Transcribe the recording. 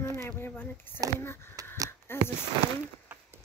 Najbolja Bana kiselina za svom.